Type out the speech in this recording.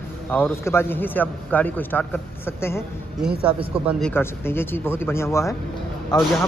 और उसके बाद यहीं से आप गाड़ी को स्टार्ट कर सकते हैं, यहीं से आप इसको बंद भी कर सकते हैं। ये चीज़ बहुत ही बढ़िया हुआ है। और यहाँ।